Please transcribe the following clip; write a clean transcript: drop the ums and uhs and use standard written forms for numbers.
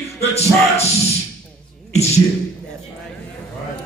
The church is you.